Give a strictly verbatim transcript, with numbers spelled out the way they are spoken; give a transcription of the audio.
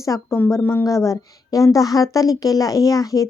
October मंगळवार. यानंतर हरतालिकेला हे आहेत.